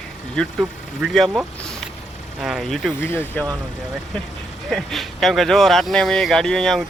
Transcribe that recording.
YouTube વિડીયોમાં. હા, YouTube video જ કહેવાનો છે હવે, કેમ કે જો રાતને અમે ગાડીઓ અહીંયા.